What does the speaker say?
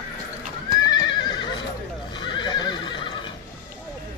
(no speech)